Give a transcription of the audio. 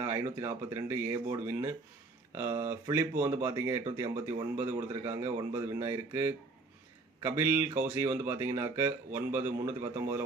542 A board win. Philip வந்து பார்த்தீங்க 859 கொடுத்துருக்காங்க, 9 வின் ஆயிருக்கு. கபில் கௌசி வந்து பார்த்தீங்கன்னாக்க 9 319.